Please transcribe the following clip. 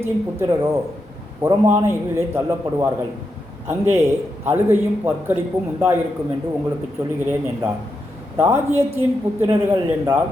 புத்திரரோ புறமான இருளிலே தள்ளப்படுவார்கள். அங்கே அழுகையும் பற்கடிப்பும் உண்டாயிருக்கும் என்று உங்களுக்கு சொல்லுகிறேன் என்றார். ராஜ்யத்தின் புத்திரர்கள் என்றால்.